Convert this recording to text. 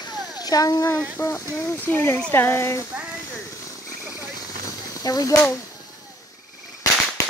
Shining from the shooting star. Here we go.